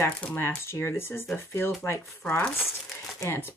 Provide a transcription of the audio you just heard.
Back from last year. This is the Feels Like Frost, and it's